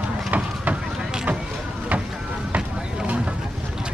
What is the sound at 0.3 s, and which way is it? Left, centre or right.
Run, right.